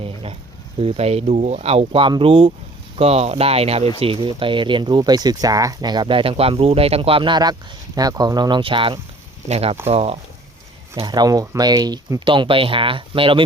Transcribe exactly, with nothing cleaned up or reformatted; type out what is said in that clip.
นี่นะคือไปดูเอาความรู้ก็ได้นะครับ FC คือไปเรียนรู้ไปศึกษานะครับ ได้ทั้งความรู้ได้ทั้งความน่ารักนะของน้องๆช้างนะครับ ก็ นะเราไม่ต้องไปหาไม่เราไม่